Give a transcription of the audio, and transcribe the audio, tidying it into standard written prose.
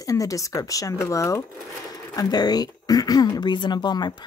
In the description below. I'm very reasonable. My